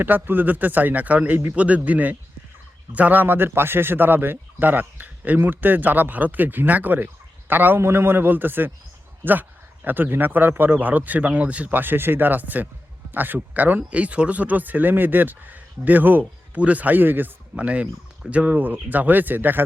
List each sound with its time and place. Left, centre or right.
0.0 s speech: right
7.8 s speech: right